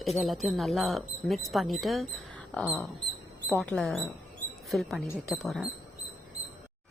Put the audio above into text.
இது எல்லாத்தையும் நல்லா மிக்ஸ் பண்ணிவிட்டு பாட்டில் ஃபில் பண்ணி வைக்க போகிறேன்.